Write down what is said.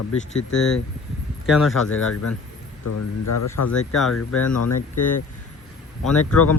বৃষ্টিতে কেন সাজেক আসবেন? তো যারা সাজেকে আসবেন অনেকে অনেক রকম।